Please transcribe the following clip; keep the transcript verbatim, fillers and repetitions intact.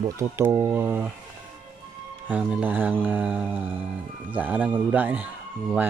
Bộ Toto hàng này là hàng giả đang còn ưu đãi này, vàng.